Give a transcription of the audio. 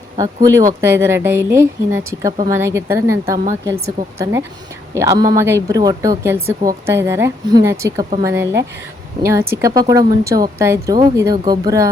ಕೂಲಿ ಹೋಗ್ತಾ ಇದ್ದಾರೆ ಡೈಲಿ. ಇನ್ನು ಚಿಕ್ಕಪ್ಪ ಮನೆಗಿರ್ತಾರೆ, ನನ್ನ ತಮ್ಮ ಕೆಲ್ಸಕ್ಕೆ ಹೋಗ್ತಾನೆ. ಅಮ್ಮ ಮಗ ಇಬ್ಬರು ಒಟ್ಟು ಕೆಲ್ಸಕ್ಕೆ ಹೋಗ್ತಾ ಇದ್ದಾರೆ. ಚಿಕ್ಕಪ್ಪ ಮನೆಯಲ್ಲೇ. ಚಿಕ್ಕಪ್ಪ ಕೂಡ ಮುಂಚೆ ಹೋಗ್ತಾಯಿದ್ರು. ಇದು ಗೊಬ್ಬರ.